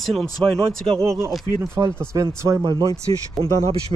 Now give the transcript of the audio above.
Und zwei 90er Rohre auf jeden Fall. Das wären 2 mal 90. Und dann habe ich mir